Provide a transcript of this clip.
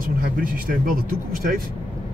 Zo'n hybride systeem wel de toekomst heeft.